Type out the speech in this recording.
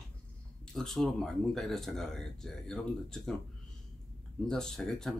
억수로 많이 먹는다 이래 생각하겠지. 여러분들 지금 이제 세계 참.